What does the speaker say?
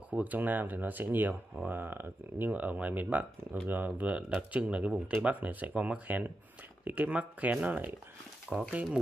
Khu vực trong Nam thì nó sẽ nhiều, nhưng ở ngoài miền Bắc vừa đặc trưng là cái vùng Tây Bắc này sẽ có mắc khén. Thì cái mắc khén nó lại có cái mùi.